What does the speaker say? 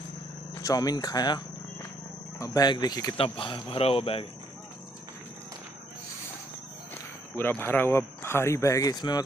Chowmein खाया। और bag देखिए कितना भरा हुआ बैग है, पूरा भरा हुआ भारी बैग है। इसमें।